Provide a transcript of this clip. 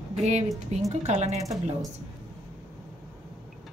Grey with pink కలనేత blouse.